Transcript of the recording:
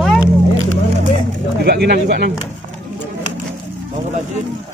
Iwak nang, iwak nang.